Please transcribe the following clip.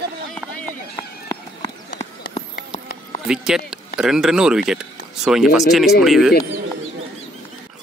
Wicket 2 run ஒரு wicket. So இங்கே first innings முடியுது.